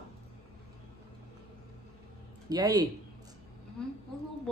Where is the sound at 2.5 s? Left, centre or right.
Centre.